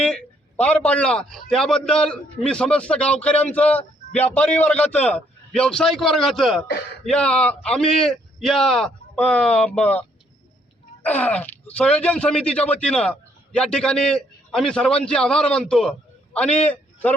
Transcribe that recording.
पार पाडला, त्याबद्दल मी समस्त गावकऱ्यांचं, व्यापारी वर्गाचं, व्यावसायिक वर्गाचं या आम्ही या संयोजन समितीच्या वतीनं या ठिकाणी आम्ही सर्वांचे आभार मानतो आणि सर्व.